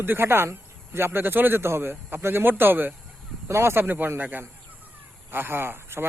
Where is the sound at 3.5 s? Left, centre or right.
Right.